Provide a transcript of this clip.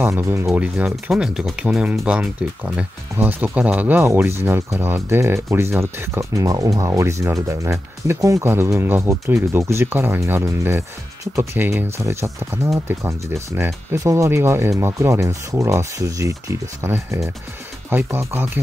ーの分がオリジナル、去年というか去年版というかね、ファーストカラーがオリジナルカラーで、オリジナルっていうか、まあ、オリジナルだよね。で、今回の分がホットウィール独自カラーになるんで、ちょっと敬遠されちゃったかなって感じですね。で、その隣が、マクラーレンソラス GT ですかね。ハイパーカー系。